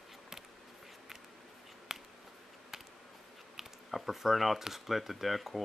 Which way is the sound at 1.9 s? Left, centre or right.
Centre.